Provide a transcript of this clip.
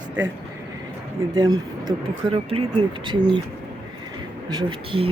Йдемо то пухироплідник чи ні? Жовтіють.